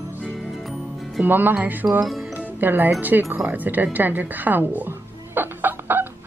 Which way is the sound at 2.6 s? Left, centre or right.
Right.